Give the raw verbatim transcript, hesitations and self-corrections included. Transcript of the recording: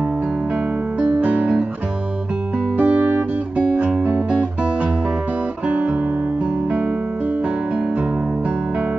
(no speech)